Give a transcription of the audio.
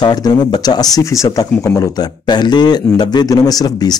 60 दिनों में बच्चा 80% तक मुकम्मल होता है। पहले 90 दिनों में सिर्फ 20।